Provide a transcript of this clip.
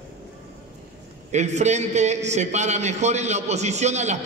El Frente se para mejor en la oposición a las